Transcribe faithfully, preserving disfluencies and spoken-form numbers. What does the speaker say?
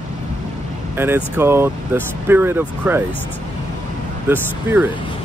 And it's called The Spirit of Christ. The Spirit.